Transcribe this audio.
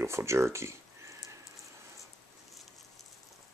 Beautiful jerky.